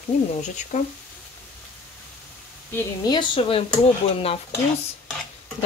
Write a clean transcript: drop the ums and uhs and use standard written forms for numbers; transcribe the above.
Немножечко. Перемешиваем, пробуем на вкус.